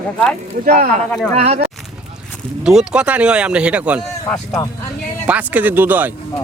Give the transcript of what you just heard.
দুধ কথা নি হয় আপনি সেটা কোন? 5 কেজি দুধ হয়।